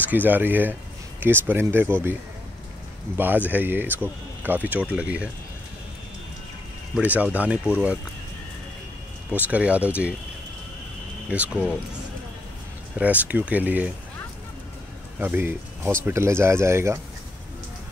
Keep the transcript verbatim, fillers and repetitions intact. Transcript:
की जा रही है कि इस परिंदे को भी, बाज है ये, इसको काफ़ी चोट लगी है। बड़ी सावधानी पूर्वक पुष्कर यादव जी इसको रेस्क्यू के लिए अभी हॉस्पिटल ले जाया जाएगा।